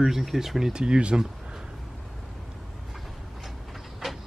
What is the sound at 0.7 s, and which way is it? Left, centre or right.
Speech, right.